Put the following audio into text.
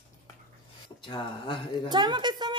자, 잘 먹겠습니다.